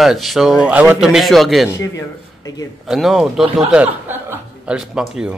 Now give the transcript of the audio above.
Much. So I want to meet you again. Shave your again. No, don't do that. I'll spank you.